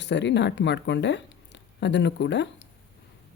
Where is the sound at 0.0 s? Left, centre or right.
Left.